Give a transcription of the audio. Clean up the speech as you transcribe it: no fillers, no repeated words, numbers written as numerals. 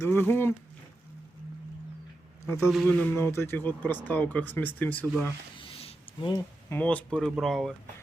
Двигун отодвинем на вот этих вот проставках, сместим сюда. Ну, мост перебрали.